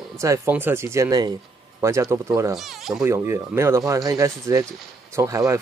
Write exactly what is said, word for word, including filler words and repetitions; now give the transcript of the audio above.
在封测期间内玩家多不多了，踊不踊跃？没有的话，他应该是直接从海外。